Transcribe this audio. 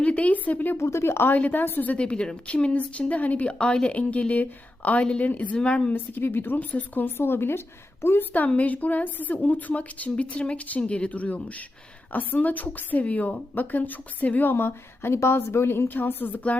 Değilse bile burada bir aileden söz edebilirim. Kiminiz için de hani bir aile engeli, ailelerin izin vermemesi gibi bir durum söz konusu olabilir. Bu yüzden mecburen sizi unutmak için, bitirmek için geri duruyormuş. Aslında çok seviyor. Bakın çok seviyor ama hani bazı böyle imkansızlıklar.